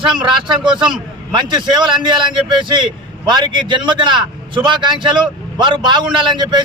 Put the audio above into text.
రాష్ట్రం కోసం మంచి సేవలు అందియాలని చెప్పేసి వారికి జన్మదిన శుభాకాంక్షలు. వారు బాగుండాలని చెప్పేసి.